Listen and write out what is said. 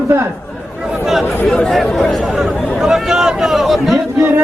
Дасть. Если.